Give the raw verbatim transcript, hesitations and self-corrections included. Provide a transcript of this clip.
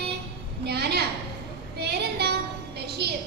ഞാനാ. പേരെന്താ? ബഷീർ.